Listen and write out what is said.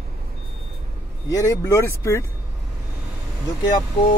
ये रही blower speed, जो कि आपको।